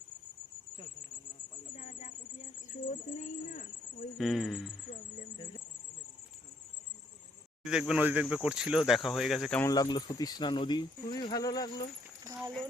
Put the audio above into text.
স্রোত নেই না, ওই প্রবলেম। দেখবে নদী দেখবে করছিল, দেখা হয়ে গেছে। কেমন লাগলো সুতৃষ্ণা নদী? খুবই ভালো লাগলো। ভালো।